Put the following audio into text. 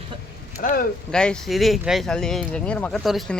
Guys, ಇರಿ guys, ಅಲ್ಲಿ ಜಂಗೀರ್ ಮಕ ತೋರಿಸ್ತೀನಿ.